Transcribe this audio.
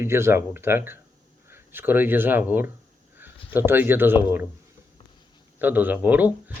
Idzie zawór, tak? Skoro idzie zawór, to to idzie do zaworu. To do zaworu.